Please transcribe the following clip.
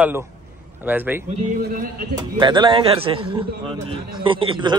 लो अवैस भाई, पैदल आए हैं घर से? हाँ जी। इधर।